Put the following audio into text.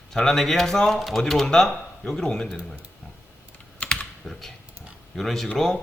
잘라내기 해서 어디로 온다? 여기로 오면 되는 거예요. 이렇게 이런 식으로.